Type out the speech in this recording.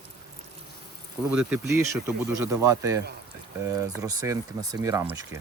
Коли буде тепліше, то буду вже давати з росинки на самі рамочки.